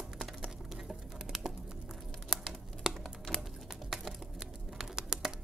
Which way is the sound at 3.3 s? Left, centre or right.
Left.